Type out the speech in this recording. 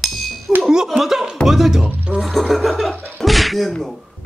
うわ、またいた。何出んの？